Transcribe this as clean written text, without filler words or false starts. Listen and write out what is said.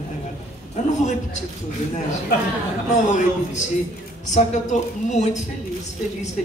Eu não vou repetir tudo, né, gente? Não vou repetir. Só que eu estou muito feliz, feliz, feliz.